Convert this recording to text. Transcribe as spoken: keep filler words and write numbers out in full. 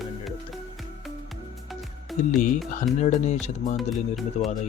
ನೀಡುತ್ತೆ. ಇಲ್ಲಿ ಹನ್ನೆರಡನೇ ಶತಮಾನದಲ್ಲಿ ನಿರ್ಮಿತವಾದ.